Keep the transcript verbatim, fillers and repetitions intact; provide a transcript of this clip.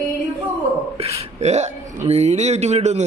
ഏ വീഡിയോ യൂട്യൂബിലിടുന്നു.